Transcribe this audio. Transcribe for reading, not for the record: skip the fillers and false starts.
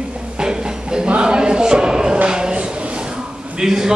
Okay? So this is